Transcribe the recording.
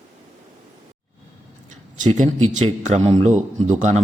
Chicken ఇచ్చే క్రమంలో దుకాణం.